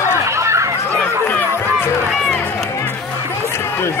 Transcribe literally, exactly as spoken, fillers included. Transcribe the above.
There's